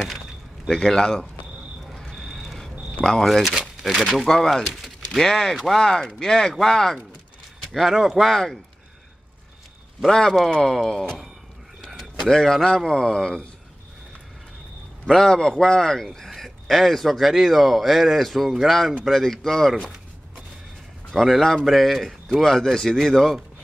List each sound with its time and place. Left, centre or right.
0.7 s speech: centre
2.0 s a sound: centre
3.0 s speech: centre
3.4 s speech: centre
4.3 s speech: centre
4.6 s a sound: centre
5.2 s speech: centre
7.9 s speech: centre
10.0 s speech: centre
11.8 s a sound: centre
12.2 s a man's voice: centre
15.0 s speech: centre
21.1 s speech: centre